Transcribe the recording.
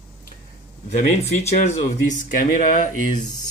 The main features of this camera is